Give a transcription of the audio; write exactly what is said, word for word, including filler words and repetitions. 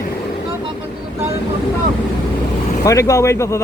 Ito, papansin tayo po ito. Pag nagwa-wild pa, baba.